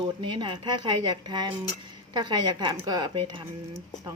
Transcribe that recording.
ตรนี้นะถ้าใครอยากทำก็เอาไปทำลอง